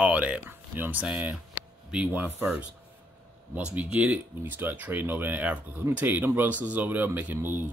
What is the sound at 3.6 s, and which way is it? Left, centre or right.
Speech, centre.